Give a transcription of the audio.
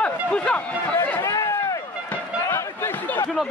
Pousse là.